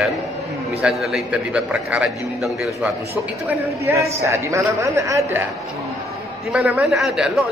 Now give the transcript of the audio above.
Misalnya lagi terlibat perkara diundang dari suatu show, itu kan hal biasa, di mana-mana ada. Di mana-mana ada. Lo.